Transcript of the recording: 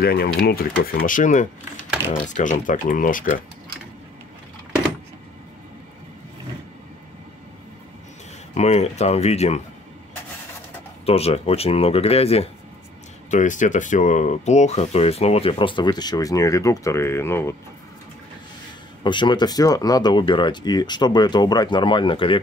Глянем внутрь кофемашины, скажем так, немножко. Мы там видим тоже очень много грязи. То есть это все плохо. То есть, ну вот я просто вытащил из нее редуктор и, ну вот. В общем, это все надо убирать. И чтобы это убрать нормально, корректно,